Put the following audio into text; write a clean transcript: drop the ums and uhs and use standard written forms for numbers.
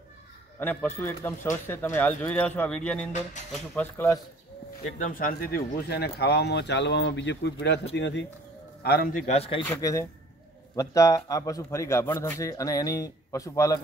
અને પશુ એકદમ સ્વસ્થ છે. તમે હાલ જોઈ રહ્યા છો આ વિડીયાની અંદર પશુ ફર્સ્ટ ક્લાસ એકદમ શાંતિથી ઊભું છે અને ખાવામાં ચાલવામાં બીજી કોઈ પીડા થતી નથી, આરામથી ઘાસ ખાઈ શકે છે. વત્તા આ પશુ ફરી ગાભણ થશે અને એની પશુપાલક.